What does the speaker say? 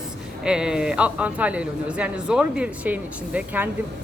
Antalya ile oynuyoruz. Yani zor bir şeyin içinde kendi